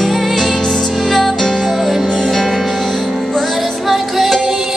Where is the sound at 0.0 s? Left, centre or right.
Centre.